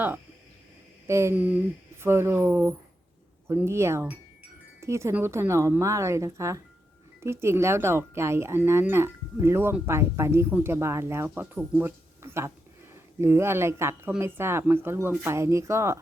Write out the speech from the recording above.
เป็นเฟอโร ขนเหยี่ยว ที่ทนุถนอมมากเลยนะคะ ที่จริงแล้วดอกใหญ่อันนั้นน่ะมันร่วงไปป่านนี้คงจะบานแล้วก็ถูกมดกัด หรืออะไรกัดก็ไม่ทราบมันก็ร่วงไป อันนี้ก็